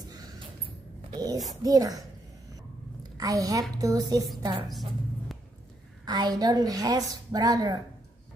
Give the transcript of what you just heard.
Is Dina. I have two sisters. I don't have brother.